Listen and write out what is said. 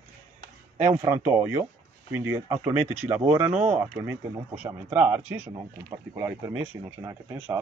È un frantoio, quindi attualmente ci lavorano, attualmente non possiamo entrarci, se non con particolari permessi, non ci ho neanche pensato.